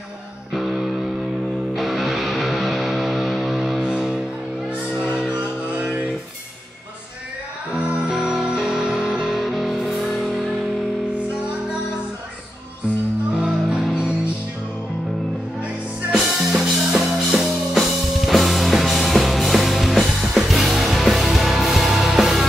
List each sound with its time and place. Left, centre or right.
0.5 s music: centre
7.7 s music: centre
8.1 s music: centre
13.4 s music: centre
16.1 s music: centre